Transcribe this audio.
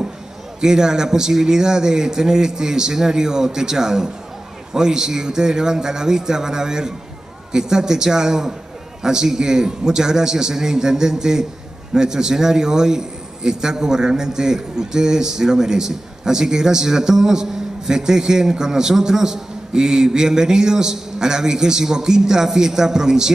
Que era la posibilidad de tener este escenario techado. Hoy, si ustedes levantan la vista, van a ver que está techado, así que muchas gracias, señor Intendente. Nuestro escenario hoy está como realmente ustedes se lo merecen. Así que gracias a todos, festejen con nosotros y bienvenidos a la 25ª Fiesta Provincial.